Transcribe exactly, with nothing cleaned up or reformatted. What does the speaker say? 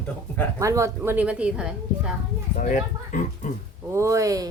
มันบ่มื้อนี้วันที่เท่าไหร่ที่สาม สองเอ็ด โอ้ย